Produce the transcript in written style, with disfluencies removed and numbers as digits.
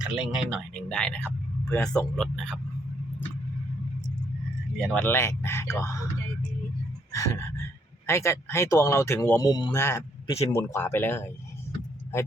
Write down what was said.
คันเร่งให้หน่อยหนึ่งได้นะครับ เพื่อส่งรถนะครับ เรียนวันแรกนะก็ ใจดี ให้ตัวเราถึงหัวมุมนะพี่ชินหมุนขวาไปเลย ให้